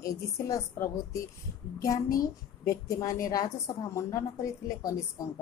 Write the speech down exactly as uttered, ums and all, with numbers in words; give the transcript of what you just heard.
ଏଜିସିଲସ୍ ପ୍ରଭୃତି ଜ୍ଞାନୀ ବ୍ୟକ୍ତିମାନେ ରାଜସଭା ମଣ୍ଡନ କରିଥିଲେ କନିଷ୍କଙ୍କର।